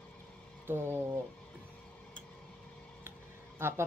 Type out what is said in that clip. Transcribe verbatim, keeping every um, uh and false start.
तो आपा।